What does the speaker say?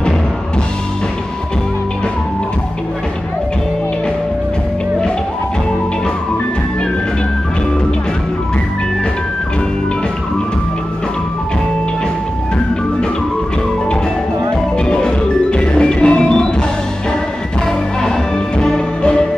(no speech)